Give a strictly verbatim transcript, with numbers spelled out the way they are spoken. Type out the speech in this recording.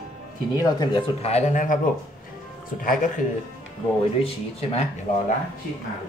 ทีนี้เราจะเหลือสุดท้ายแล้วนะครับลูก สุดท้ายก็คือโรยด้วยชีสใช่ไหมเดี๋ยวรอนะชีสมาลูก